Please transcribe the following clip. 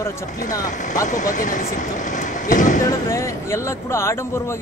ಚಪ್ಪಲಿನ ಹಾಕೋ ಬಗ್ಗೆ ನನಗೆ ಸಿಕ್ತು. ಏನು ಅಂತ ಹೇಳಿದ್ರೆ ಎಲ್ಲ ಕೂಡ ಆಡಂಬರವಾಗಿ.